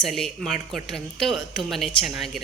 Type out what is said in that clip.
ಮಾಡಿಕೊಟ್ರಂತೂ ತುಂಬಾ ಚೆನ್ನಾಗಿರುತ್ತೆ.